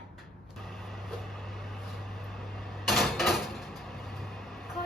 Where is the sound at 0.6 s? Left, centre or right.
Centre.